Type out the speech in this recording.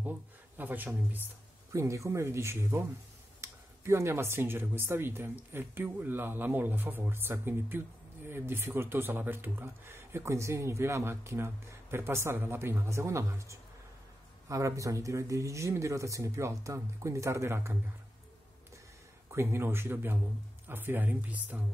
La facciamo in pista. Quindi, come vi dicevo, più andiamo a stringere questa vite e più la molla fa forza, quindi più è difficoltosa l'apertura, e quindi significa che la macchina per passare dalla prima alla seconda marcia avrà bisogno di regime di rotazione più alta e quindi tarderà a cambiare. Quindi noi ci dobbiamo affidare in pista.